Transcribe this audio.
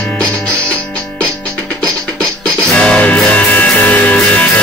I wanna.